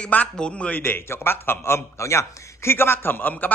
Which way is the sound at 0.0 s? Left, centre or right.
Left.